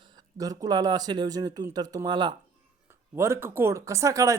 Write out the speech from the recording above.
घरकुल आला असेल योजनेतून, तर तुम्हाला वर्क कोड कसा काढायचा?